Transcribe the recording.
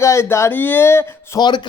দাঁড়িয়ে সরকার।